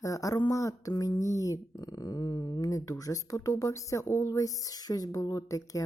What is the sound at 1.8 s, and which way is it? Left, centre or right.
Speech, left.